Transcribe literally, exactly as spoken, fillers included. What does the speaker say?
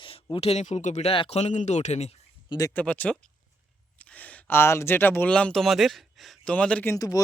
উঠেনি ফুলকপিটা, এখনও কিন্তু ওঠেনি, দেখতে পাচ্ছ। আর যেটা বললাম তোমাদের, তোমাদের কিন্তু।